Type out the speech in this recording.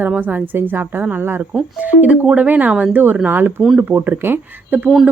செஞ்சு சாப்பிட்டா தான் நல்லாயிருக்கும். இது கூடவே நான் வந்து ஒரு 4 பூண்டு போட்டிருக்கேன். இந்த பூண்டு.